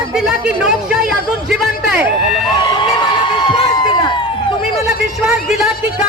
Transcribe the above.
दिला की लोकशाही अजून जिवंत आहे. तुम्ही मला विश्वास दिला, तुम्ही मला विश्वास दिला की.